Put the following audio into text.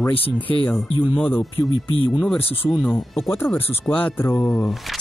Raising Hell y un modo PvP 1 vs 1 o 4 vs 4.